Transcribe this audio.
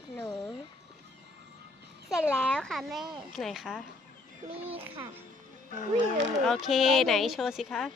หนู เสร็จแล้วค่ะแม่ ไหนคะ นี่ค่ะ โอเค ไหนโชว์สิคะ